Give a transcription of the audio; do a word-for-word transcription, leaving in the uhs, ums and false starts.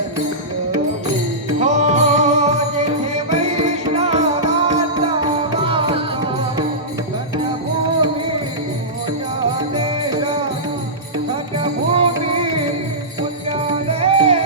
हो जेथे वैष्णवांचा वास, धन्यभूमी पुण्यदेश, धन्यभूमी पुण्यदेश.